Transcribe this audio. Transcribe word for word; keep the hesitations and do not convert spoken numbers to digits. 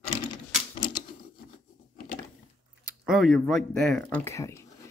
Oh, you're right there. Okay.